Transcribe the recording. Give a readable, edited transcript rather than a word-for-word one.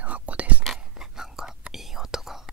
箱ですね。なんかいい音が。